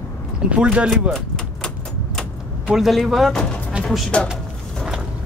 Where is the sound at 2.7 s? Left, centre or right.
Centre.